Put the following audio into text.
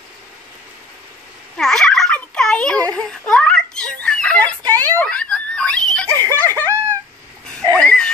Ele caiu! Lox! Lox caiu!